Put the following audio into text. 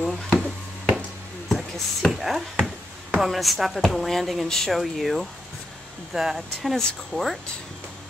The casita. Well, I'm going to stop at the landing and show you the tennis court.